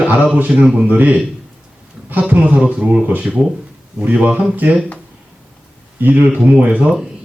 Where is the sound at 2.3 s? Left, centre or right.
Right.